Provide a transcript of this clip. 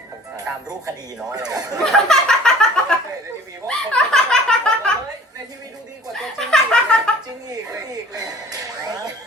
ตามรูปคดีเนาะอะไรอย่างเงี้ย ในทีวีเพราะคน เฮ้ยในทีวีดูดีกว่าตัวจริงอีกจริงอีกเลยอีกเลย